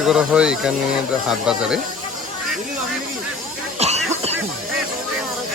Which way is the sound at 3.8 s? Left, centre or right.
Right.